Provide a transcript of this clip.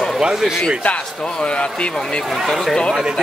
Il tasto attiva un microinterruttore.